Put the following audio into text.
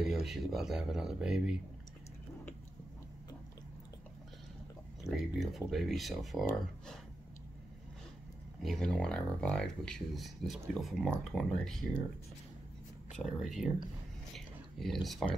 Video, she's about to have another baby. Three beautiful babies so far. And even the one I revived, which is this beautiful marked one right here, sorry, right here, is finally.